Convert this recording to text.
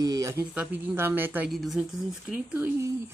E a gente tá pedindo a meta aí de 200 inscritos e.